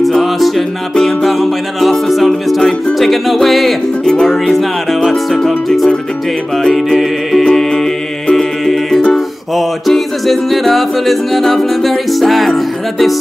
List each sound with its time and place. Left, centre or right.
0.2 s music: centre
4.0 s music: centre
4.3 s music: centre
6.6 s music: centre